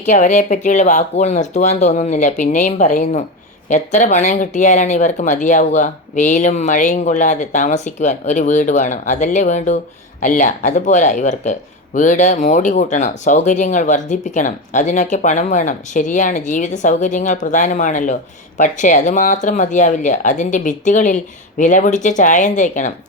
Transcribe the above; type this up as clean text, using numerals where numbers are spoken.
എനിക്ക് അവരെപ്പറ്റിയുള്ള വാക്കുകൾ നിർത്തുവാൻ തോന്നുന്നില്ല. പിന്നെയും പറയുന്നു, എത്ര പണം കിട്ടിയാലാണ് ഇവർക്ക് മതിയാവുക? വെയിലും മഴയും കൊള്ളാതെ താമസിക്കുവാൻ ഒരു വീട് വേണം. അതല്ലേ വേണ്ടൂ? അല്ല, അതുപോരാ ഇവർക്ക്. വീട് മോടി കൂട്ടണം, സൗകര്യങ്ങൾ വർദ്ധിപ്പിക്കണം. അതിനൊക്കെ പണം വേണം. ശരിയാണ്, ജീവിത സൗകര്യങ്ങൾ പ്രധാനമാണല്ലോ. പക്ഷേ അതുമാത്രം മതിയാവില്ല. അതിന്റെ ഭിത്തികളിൽ വിലപിടിച്ച ചായം തേക്കണം.